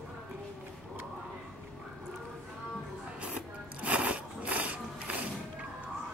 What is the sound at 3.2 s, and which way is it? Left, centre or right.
Music, right.